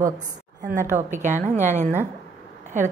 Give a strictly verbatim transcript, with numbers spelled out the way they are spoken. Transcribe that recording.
Box എന്ന ടോപ്പിക്കാണ് ഞാൻ ഇന്ന്.